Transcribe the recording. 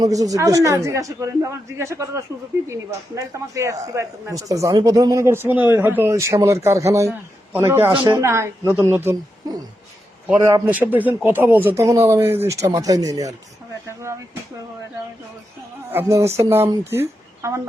কিছু জিজ্ঞেস আমি না করেন না? জিজ্ঞাসা করিনি, আমার জিজ্ঞাসা করার সুযোগই দিইনি বাপ, নাহলে তোমাকে আসতে পারতাম না। বুঝতে পারছি। আমি প্রথমে মনে করছি মানে ওই হয়তো ওই শ্যামলের কারখানায় অনেকে আসে লোকজন মনে হয়। নতুন নতুন। পরে আপনি সব দেখছেন কথা বলছে, তখন আর আমি জিনিসটা মাথায় নিয়ে নি আর কি। বেটা গো, আমি কি করবো বেটা, আমি তো অবস্থা আমার। আপনার হচ্ছে নাম কি? আমার।